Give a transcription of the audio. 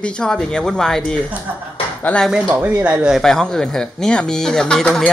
พี่ชอบอย่างเงี้ยวุ่นวายดี ตอนแรกเมนบอกไม่มีอะไรเลยไปห้องอื่นเถอะเนี่ยมีตรงเนี้ย